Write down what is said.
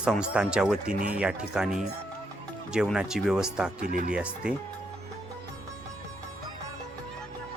संस्थांच्या वतीने या ठिकाणी जेवणाची व्यवस्था केलेली असते.